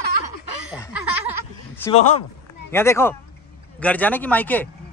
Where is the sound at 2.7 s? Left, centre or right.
Centre.